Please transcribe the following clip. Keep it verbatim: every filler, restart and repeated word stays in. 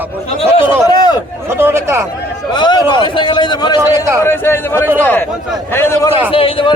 সতেরো, সতেরো টাকা, সতেরো, সতেরো টাকা, সতেরো।